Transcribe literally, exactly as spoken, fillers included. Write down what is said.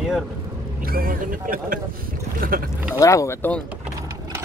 Está bravo, Betón.